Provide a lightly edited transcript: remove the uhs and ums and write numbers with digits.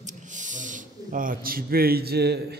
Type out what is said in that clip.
아, 집에 이제.